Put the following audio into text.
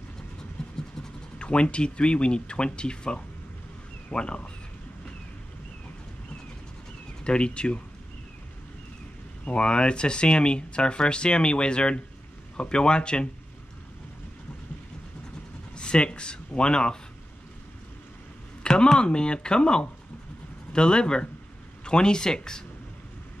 23, we need 24. One off. 32. Well, it's a Sammy. It's our first Sammy wizard. Hope you're watching. 6, one off. Come on, man. Come on. Deliver. 26.